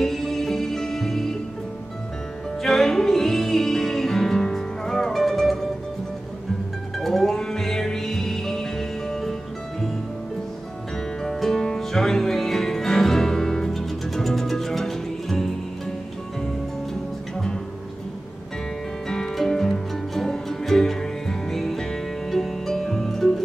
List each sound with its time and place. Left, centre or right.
0.0 s music: centre
2.6 s music: centre
7.0 s music: centre
11.2 s music: centre
19.0 s music: centre